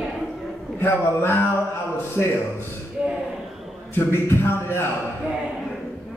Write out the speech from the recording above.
Have allowed ourselves to be counted out.